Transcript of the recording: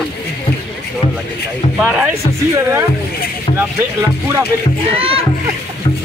Para eso sí, ¿verdad? La pura felicidad.